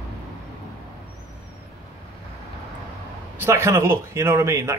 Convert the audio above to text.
It's that kind of look, you know what I mean? That